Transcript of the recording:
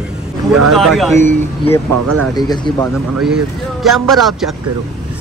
यार बाकी ये पागल है, ठीक है, इसकी बात ना मानो। ये कैम्बर आप चेक करो।